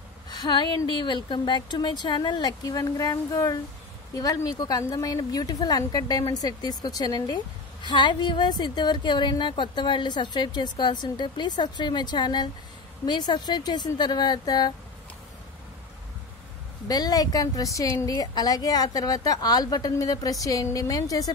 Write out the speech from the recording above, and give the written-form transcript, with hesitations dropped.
Hi అండి, welcome back to my channel Lucky One Gram Gold. ఇవాళ మీకు ఒక అందమైన beautiful uncut diamond set తీసుకొచ్చానండి. హాయ్ వ్యూవర్స్, ఇంతవరకు ఎవరైనా కొత్త వాళ్ళు సబ్స్క్రైబ్ చేసుకోవాల్సి ఉంటే please subscribe my channel. మీరు సబ్స్క్రైబ్ చేసిన తర్వాత bell icon press చేయండి. అలాగే ఆ తర్వాత ఆల్ బటన్ మీద ప్రెస్ చేయండి. మేము చేసే